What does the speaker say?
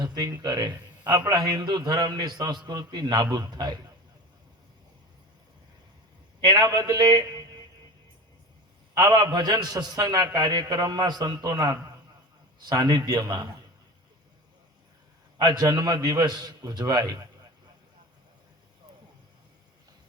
ધતિંગ કરે, આપણા હિન્દુ ધર્મની સંસ્કૃતિ નાબૂદ થાય. એના બદલે આવા ભજન સત્સંગના કાર્યક્રમમાં સંતોના સાનિધ્યમાં આ જન્મ દિવસ ઉજવાય.